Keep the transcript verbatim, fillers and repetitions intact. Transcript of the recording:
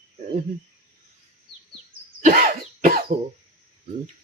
(no speech)